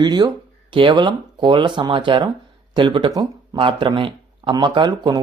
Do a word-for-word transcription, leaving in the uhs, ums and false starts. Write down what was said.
Video కేవలం కోళ్ల సమాచారం తెలుపుటకు మాత్రమే. అమ్మకాలు కొనుగోలు.